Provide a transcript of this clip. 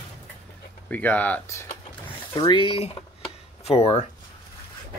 We got 3, 4.